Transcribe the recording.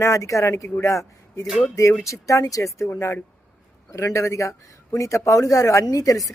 అధికారానికి కూడా ఇదిగో దేవుడి చిత్తాన్ని చేస్తూ ఉన్నాడు. రెండవదిగా పునీత పౌలు గారు అన్నీ తెలుసు.